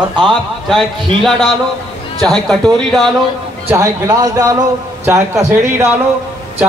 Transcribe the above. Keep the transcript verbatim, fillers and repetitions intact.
और आप चाहे खीला डालो, चाहे कटोरी डालो, चाहे गिलास डालो, चाहे कसेड़ी डालो, चाहे।